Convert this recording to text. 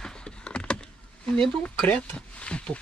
Me lembra um Creta um pouco.